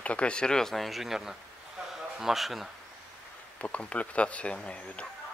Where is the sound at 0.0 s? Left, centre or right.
Left; by 2.7 s centre.